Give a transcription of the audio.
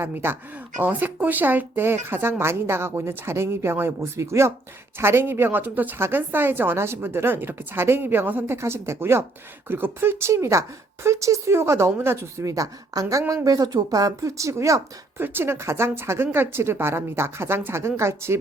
합니다. 새꼬시 할 때 가장 많이 나가고 있는 자랭이 병어의 모습이고요. 자랭이 병어 좀 더 작은 사이즈 원하신 분들은 이렇게 자랭이 병어 선택하시면 되고요. 그리고 풀치입니다. 풀치 수요가 너무나 좋습니다. 안강망배에서 조업한 풀치고요. 풀치는 가장 작은 갈치를 말합니다. 가장 작은 갈치.